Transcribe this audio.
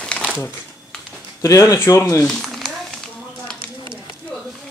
Так. Это реально черные.